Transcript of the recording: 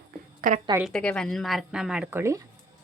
Correct ಅಳತೆಗೆ ಒಂದು ಮಾರ್ಕ್ನ ಮಾಡ್ಕೊಳ್ಳಿ.